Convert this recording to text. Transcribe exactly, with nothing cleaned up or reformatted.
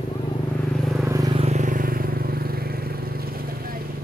(no speech)